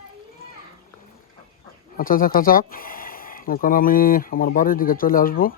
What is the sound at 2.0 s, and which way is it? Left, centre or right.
Speech, left.